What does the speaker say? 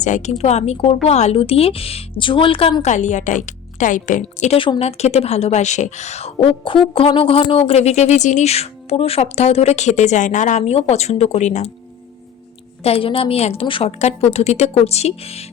যায়, কিন্তু আমি করব আলু দিয়ে ঝোল কাম কালিয়া টাইপের। এটা সোমনাথ খেতে ভালোবাসে। ও খুব ঘন ঘন গ্রেভি গ্রেভি জিনিস পুরো সপ্তাহ ধরে খেতে যায় না, আর আমিও পছন্দ করি না। তাই জন্য আমি একদম শর্টকাট পদ্ধতিতে করছি।